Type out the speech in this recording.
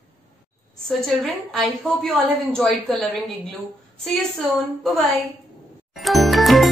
So children, I hope you all have enjoyed coloring igloo. See you soon. Bye-bye.